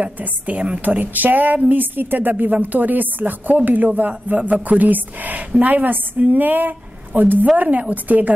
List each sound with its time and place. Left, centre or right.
0.0 s speech: right